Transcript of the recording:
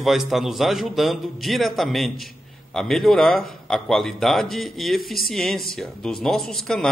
Vai estar nos ajudando diretamente a melhorar a qualidade e eficiência dos nossos canais.